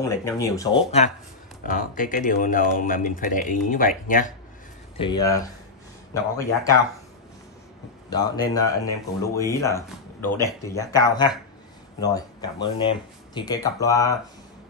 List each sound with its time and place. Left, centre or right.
0.0 s speech: centre
1.7 s speech: left
4.9 s speech: centre
8.4 s speech: centre